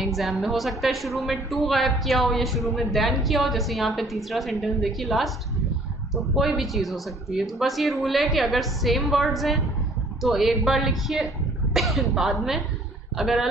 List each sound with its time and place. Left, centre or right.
0.0 s a woman's voice: centre
6.3 s a woman's voice: centre